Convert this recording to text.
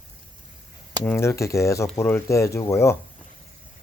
이렇게 계속 불을 떼주고요.